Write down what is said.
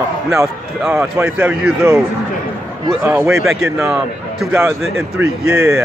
When I was 27 years old, way back in 2003, yeah.